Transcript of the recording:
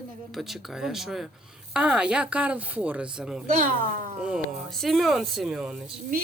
Почекай, а що я? А, я Карл Форест замовляла. Да. О, Семен Семенович.